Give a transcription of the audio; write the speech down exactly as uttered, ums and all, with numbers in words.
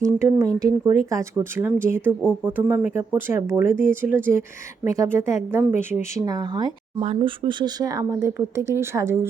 Skin tone maintain করেই কাজ করছিলাম, যেহেতু ও প্রথমবার মেকআপ করছে আর বলে দিয়েছিল যে মেকআপ যাতে একদম বেশি বেশি না হয়। মানুষ বিশেষে আমাদের প্রত্যেকেরই সাজুগুজু।